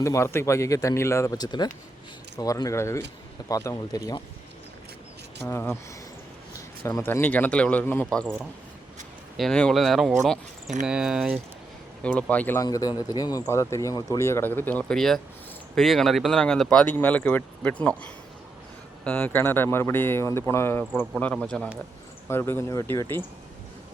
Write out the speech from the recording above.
வந்து மரத்துக்கு பாய்க்க தண்ணி இல்லாத பட்சத்தில் இப்போ வறண்டு கிடக்குது. இதை பார்த்தா உங்களுக்கு தெரியும். நம்ம தண்ணி கிணத்துல எவ்வளோ இருக்குன்னு நம்ம பார்க்க போகிறோம். என்ன எவ்வளோ நேரம் ஓடும், என்ன எவ்வளோ பாய்க்கலாங்கிறது வந்து தெரியும். உங்களுக்கு பார்த்தா தெரியும். உங்களுக்கு துளியாக கிடக்குது. இப்போ நல்லா பெரிய பெரிய கிணறு. இப்போ வந்து நாங்கள் அந்த பாதிக்கு மேலே வெட்டினோம் கிணறை. மறுபடியும் வந்து புனரமைச்சோம் நாங்கள். மறுபடியும் கொஞ்சம் வெட்டி வெட்டி.